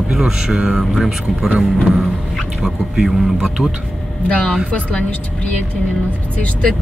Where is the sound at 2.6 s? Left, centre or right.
Centre.